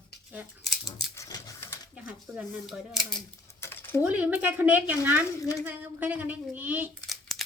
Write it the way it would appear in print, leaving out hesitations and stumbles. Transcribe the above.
เนี่ย อย่าหัดเปือนนั่นก่อนเด้อกัน หูหรือไม่ใช่คเนกอย่างนั้นคือคเนกอย่างนี้